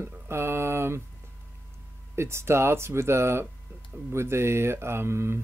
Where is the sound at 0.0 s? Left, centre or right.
Right.